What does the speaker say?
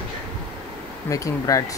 Making breads.